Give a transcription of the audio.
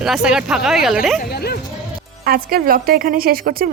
রাস্তাঘাট ফাঁকা হয়ে গেল রে। আজকের ব্লগটা এখানে শেষ করছি।